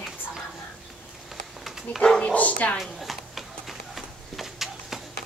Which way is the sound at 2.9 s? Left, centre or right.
Centre.